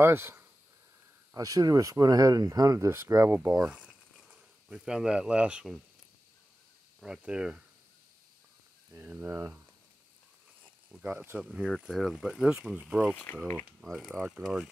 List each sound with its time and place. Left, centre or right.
0.0 s speech: right
1.3 s speech: right
3.3 s speech: right
3.6 s a sound: centre
7.0 s speech: centre
9.0 s speech: right
10.6 s speech: centre
11.9 s speech: centre
13.1 s speech: left
13.8 s speech: centre